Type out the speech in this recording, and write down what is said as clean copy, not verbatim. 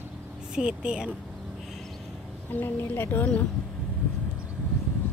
City ang ano nila doon, no?